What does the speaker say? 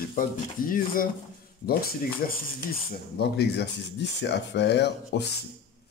Pas de bêtises. Donc c'est l'exercice 10. Donc l'exercice 10, c'est à faire aussi.